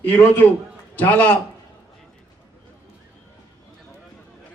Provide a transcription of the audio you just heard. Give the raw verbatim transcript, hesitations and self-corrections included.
ఈరోజు చాలా.